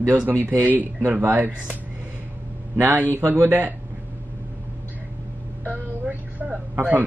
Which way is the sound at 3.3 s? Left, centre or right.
Right.